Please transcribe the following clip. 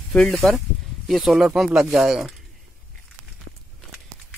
Field पर ये solar pump लग जाएगा।